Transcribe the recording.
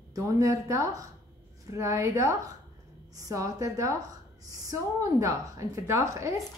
Donderdag, Vrydag, Saterdag, Sondag. En vandag is